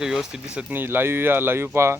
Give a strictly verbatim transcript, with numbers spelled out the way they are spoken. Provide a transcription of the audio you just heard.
व्यवस्थित दिसत नाही. लाईव्ह या, लाईव्ह पहा.